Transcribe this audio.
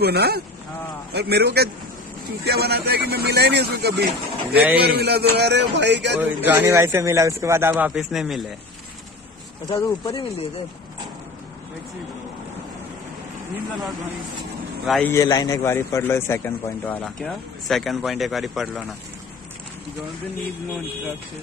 ना। और मेरे को क्या चूतिया बनाता है कि मैं मिला ही नहीं उसको कभी। एक बार मिला तो अरे भाई क्या जॉनी भाई से मिला, उसके बाद आप वापस नहीं मिले। अच्छा तो ऊपर ही मिल रहे थे। भाई ये लाइन एक बारी पढ़ लो, सेकंड पॉइंट वाला। क्या? सेकंड पॉइंट एक बारी पढ़ लो ना। Johnson needs no instruction.